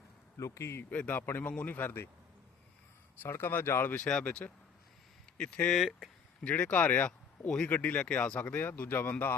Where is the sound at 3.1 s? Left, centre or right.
Left.